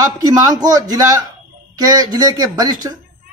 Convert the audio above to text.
आपकी मांग को जिले के वरिष्ठ।